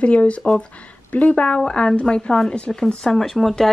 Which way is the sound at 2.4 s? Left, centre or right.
Centre.